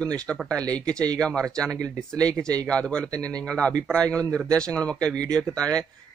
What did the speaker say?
ഇഷ്ടപ്പെട്ടാൽ ലൈക്ക് ചെയ്യുക, മറിച്ചാണെങ്കിൽ ഡിസ്ലൈക്ക് ചെയ്യുക. അതുപോലെ തന്നെ നിങ്ങളുടെ അഭിപ്രായങ്ങളും നിർദ്ദേശങ്ങളും ഒക്കെ വീഡിയോക്ക് താഴെ